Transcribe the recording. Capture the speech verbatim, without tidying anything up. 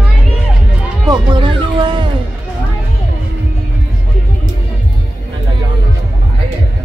โบกมือได้ด้วย